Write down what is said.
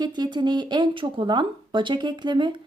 Yeteneği en çok olan bacak eklemi.